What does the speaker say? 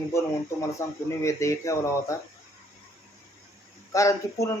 बनवून तुम्हाला सांगतो नैवेद्यही ठेवला होता, कारण की पुरण.